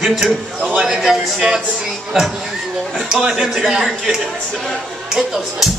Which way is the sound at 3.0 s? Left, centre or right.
Centre.